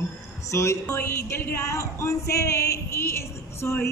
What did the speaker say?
Soy del grado 11B y soy.